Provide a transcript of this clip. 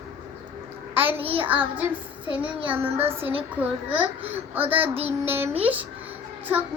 En iyi avcım senin yanında seni korur. O da dinlemiş. Çok.